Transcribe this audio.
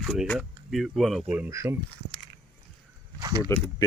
Buraya bir vana koymuşum. Burada bir